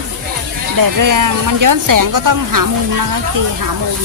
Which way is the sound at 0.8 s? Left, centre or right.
Right.